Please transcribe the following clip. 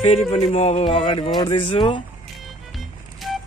फेरि पनि म अब अगाडि बढ्दैछु।